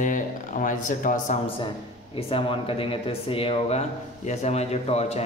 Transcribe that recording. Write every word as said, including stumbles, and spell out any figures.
हमारे जैसे torch sounds हैं, इसे हम ऑन कर देंगे तो इससे ये होगा, जैसे हमारी जो टॉर्च है।